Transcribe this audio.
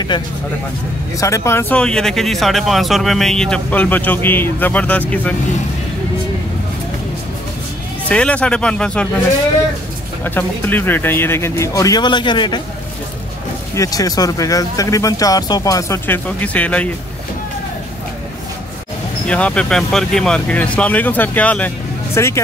550। ये देखिए जी 550 रुपये में ये चप्पल बच्चों की ज़बरदस्त किस्म की सेल है, 550-500 रुपये में। अच्छा, मुख्तलिफ रेट है ये देखें जी। और ये वाला क्या रेट है? ये 600 रुपये का, तकरीबन 400, 500, 600 की सेल है ये। यहाँ पे पैम्पर की मार्केट है। अस्सलाम वालेकुम सर, क्या हाल है सर? ये?